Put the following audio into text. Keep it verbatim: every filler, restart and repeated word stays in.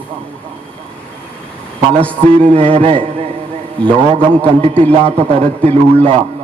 പലസ്തീന് നേരെ ലോകം കണ്ടിട്ടില്ലാത്ത തരത്തിലുള്ള.